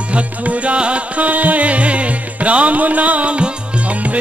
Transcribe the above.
धतूरा खाए, राम नाम अमृत।